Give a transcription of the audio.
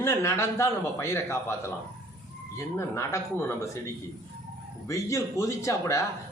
என்ன நடந்தால் நம்ம பயிரை காப்பாற்றலாம், என்ன நடக்கணும் நம்ம செடிக்கு? வெயில் கொதிச்சா கூட.